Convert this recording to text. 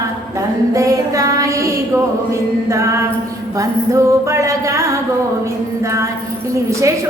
ತಂದೆ ತಾಯಿ ಗೋವಿಂದ, ಬಂಧು ಬಳಗ ಗೋವಿಂದ. ಇಲ್ಲಿ ವಿಶೇಷ.